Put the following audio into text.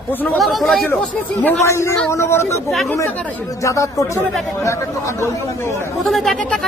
প্রশ্নপত্র খোলা ছিল, মোবাইল নিয়ে অনবরত রুমে যাতায়াত করছে। প্রথমে প্যাকেটটা।